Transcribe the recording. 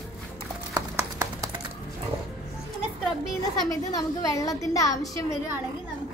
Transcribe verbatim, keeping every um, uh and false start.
ഇങ്ങനെ സ്ക്രബ് ചെയ്യുന്ന സമയത്ത് നമുക്ക് വെള്ളത്തിന്റെ ആവശ്യം വരികയാണെങ്കിൽ നമുക്ക്